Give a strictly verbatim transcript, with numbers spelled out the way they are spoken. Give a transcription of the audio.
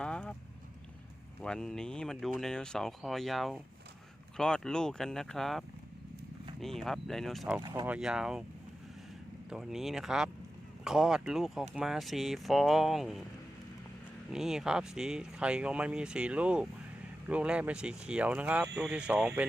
ครับ วันนี้มาดูไดโนเสาร์คอยาว คลอดลูกกันนะครับ นี่ครับไดโนเสาร์คอยาว ตัวนี้นะครับ คลอดลูกออกมาสี่ฟอง นี่ครับสีไข่ของมันมีสี่ลูก ลูกแรกเป็นสีเขียวนะครับ ลูกที่สองเป็น